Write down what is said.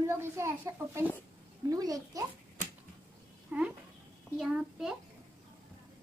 लोग इसे ऐसे ओपन ग्लू लेके हम यहाँ पे।